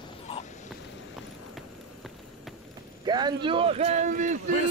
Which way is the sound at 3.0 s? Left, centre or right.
Centre.